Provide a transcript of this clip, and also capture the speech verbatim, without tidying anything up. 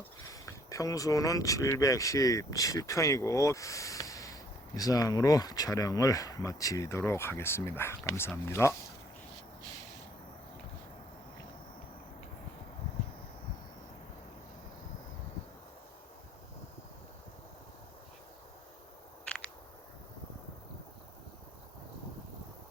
평수는 칠백십칠 평이고 이상으로 촬영을 마치도록 하겠습니다. 감사합니다.